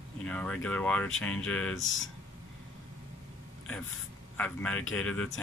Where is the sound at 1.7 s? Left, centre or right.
Left.